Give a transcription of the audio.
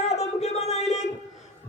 আদমকে বানাইলেন।